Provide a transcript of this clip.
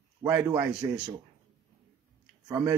Why do I say so? From